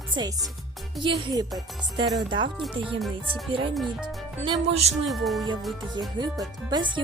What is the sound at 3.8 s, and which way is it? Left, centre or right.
Speech, centre.